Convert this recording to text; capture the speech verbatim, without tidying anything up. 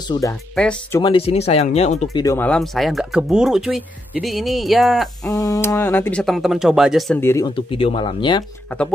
Sudah tes, cuman di sini sayangnya untuk video malam saya nggak keburu cuy. Jadi ini ya hmm, nanti bisa teman-teman coba aja sendiri untuk video malamnya, ataupun.